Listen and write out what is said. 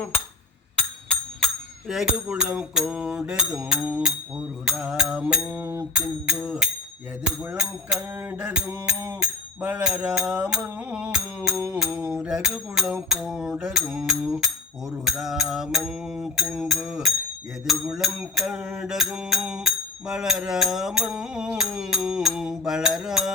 ரகுகுலம் கொண்டதும் ஒரு ராமன், பின்பு யதுகுலம் கண்டதும் பலராமன். ரகுகுலம் கொண்டதும் ஒரு ராமன், பின்பு யதுகுலம் கண்டதும் பலராமன்.